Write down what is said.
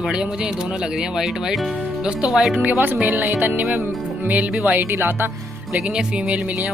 बढ़िया मुझे ये दोनों लग रही हैं वाइट वाइट। दोस्तों वाइट उनके पास मेल नहीं था, नहीं मैं मेल भी वाइट ही लाता, लेकिन ये फीमेल मिली है।